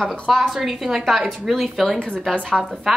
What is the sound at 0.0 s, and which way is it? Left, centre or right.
Speech, centre.